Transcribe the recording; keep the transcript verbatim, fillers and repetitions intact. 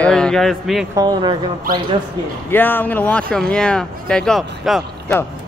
Alright, you guys, me and Colin are gonna play this game. Yeah, I'm gonna watch them, yeah. Okay, go, go, go.